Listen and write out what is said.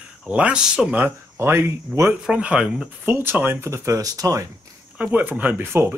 Last summer, I worked from home full time for the first time. I've worked from home before, but